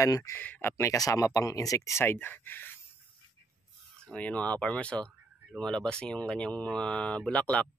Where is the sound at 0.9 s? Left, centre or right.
Left.